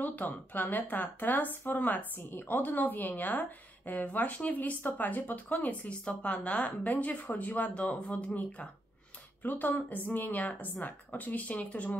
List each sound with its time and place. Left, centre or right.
0.0 s speech: left